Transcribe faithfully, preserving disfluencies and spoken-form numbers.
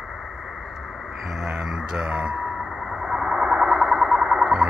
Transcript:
And uh, so